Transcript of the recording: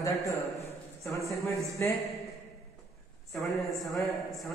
That 7 centimeter display, 7 7 7.